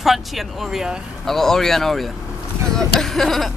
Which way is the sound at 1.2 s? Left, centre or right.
Centre.